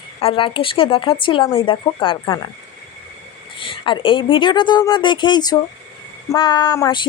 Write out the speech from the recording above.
আর রাকেশকে দেখাচ্ছিলাম এই দেখো কারখানা। আর এই ভিডিওটা তো তোমরা দেখেইছো, মা মাসি।